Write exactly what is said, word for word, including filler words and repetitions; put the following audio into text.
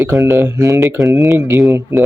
खंड मुंडे खंडणी घेऊन.